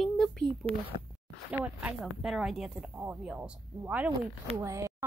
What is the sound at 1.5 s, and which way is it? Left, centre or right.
Speech, centre.